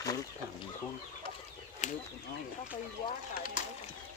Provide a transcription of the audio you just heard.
Nước thằng con nước của nó. Có khi quá trời.